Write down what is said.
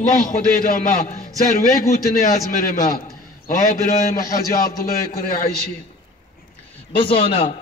Xwedê da me ser wê gotinê ez mirime. Ha birayê me Hacî Abdullahê kurê Eyşê. Bizane.